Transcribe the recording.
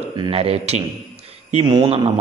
നരേറ്റിംഗ്. ഈ മൂന്നെണ്ണം.